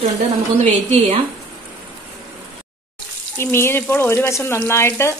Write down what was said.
നമുക്കൊന്ന് വെയിറ്റ് ചെയ്യാം. ഈ മീനിപ്പോൾ ഒരു വശം നന്നായിട്ട്